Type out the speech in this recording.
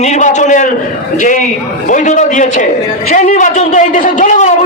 নির্বাচনের যেই বৈধতা দিয়েছে, সেই নির্বাচন তো এই দেশের জনগণ।